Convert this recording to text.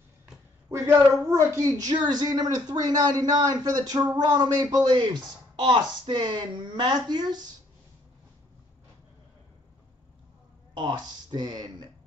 We've got a rookie jersey number 399 for the Toronto Maple Leafs, Auston Matthews. Auston